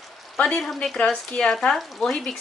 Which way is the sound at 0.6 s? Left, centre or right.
Centre.